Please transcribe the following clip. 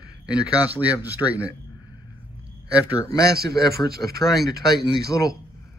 And you're constantly having to straighten it. After massive efforts of trying to tighten these little